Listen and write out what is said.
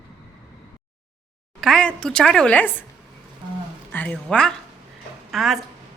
काय तू चहा ठेवलायस? अरे वा, आज.